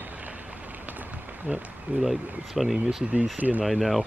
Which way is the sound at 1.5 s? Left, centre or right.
Right.